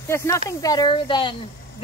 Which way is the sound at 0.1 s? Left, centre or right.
Centre.